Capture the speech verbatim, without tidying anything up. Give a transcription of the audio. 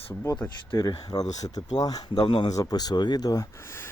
Субота, чотири градуси тепла. Давно не записував відео.